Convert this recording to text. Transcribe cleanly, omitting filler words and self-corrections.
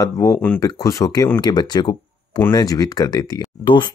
वो उन पर खुश होकर उनके बच्चे को पुनः जीवित कर देती है। दोस्तों।